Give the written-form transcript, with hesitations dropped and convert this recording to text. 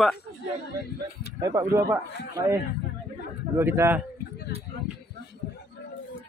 Pak. Ayo Pak, berdua Pak. Pak berdua kita.